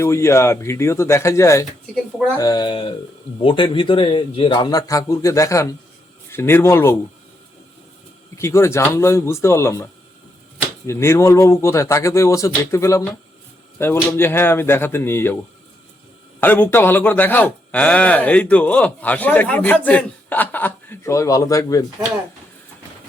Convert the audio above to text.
ওই ভিডিওতে দেখা যায় চিকেন পকোড়া। বোটের ভিতরে যে রান্নার ঠাকুরকে দেখান সে নির্মল বাবু। কি করে জানলো আমি বুঝতে পারলাম না যে নির্মল বাবু কোথায়, তাকে তো এবছর দেখতে পেলাম না। তাই বললাম যে হ্যাঁ আমি দেখাতে নিয়ে যাব। আরে মুখটা ভালো করে দেখাও। হ্যাঁ এই তো, ও, হাসিটা কি দিচ্ছে। সবাই ভালো থাকবেন। হ্যাঁ।